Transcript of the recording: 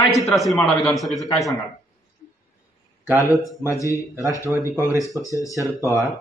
काय चित्र असेल माढा विधानसभेचं, काय सांगाल? कालच माझी राष्ट्रवादी काँग्रेस पक्ष शरद पवार.